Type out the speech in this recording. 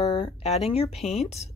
Adding your paint.